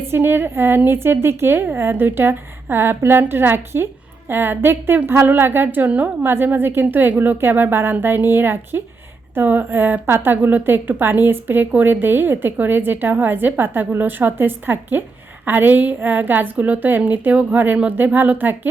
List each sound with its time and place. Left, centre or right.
0.1 s a woman's voice: right